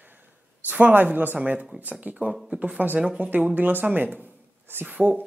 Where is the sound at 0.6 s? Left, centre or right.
Right.